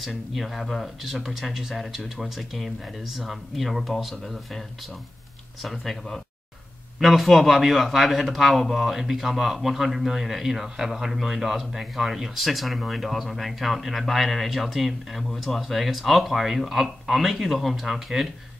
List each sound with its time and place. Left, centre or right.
0.0 s a man's voice: centre
5.6 s a man's voice: centre